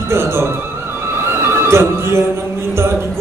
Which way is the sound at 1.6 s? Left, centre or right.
Right.